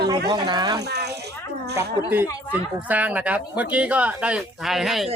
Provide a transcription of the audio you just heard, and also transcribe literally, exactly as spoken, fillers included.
ห้องน้ำ กับกุฏิสิ่งปลูกสร้างนะครับ เมื่อกี้ก็ได้ถ่ายให้